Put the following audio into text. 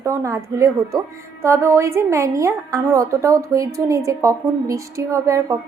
না ধুলে হতো। তবে ওই যে ম্যানিয়া, আমার অতটাও ধৈর্য নেই যে কখন বৃষ্টি হবে আর কখন।